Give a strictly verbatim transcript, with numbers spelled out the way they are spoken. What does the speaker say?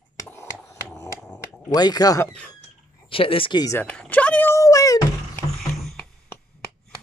Wake up. Check this geezer. Johnny Orwin!